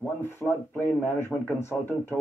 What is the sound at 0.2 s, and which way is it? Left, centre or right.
Speech, left.